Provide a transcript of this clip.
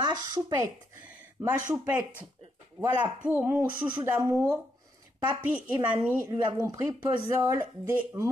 Ma choupette. Ma choupette. Voilà, pour mon chouchou d'amour. Papy et mamie lui avons pris puzzle des